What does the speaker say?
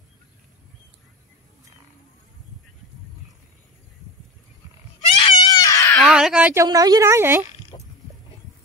Ờ, nó coi chung đâu dưới đó vậy?